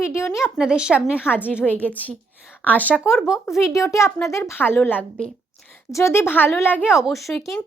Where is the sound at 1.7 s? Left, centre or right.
Centre.